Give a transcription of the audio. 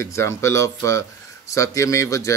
Example of Satyameva.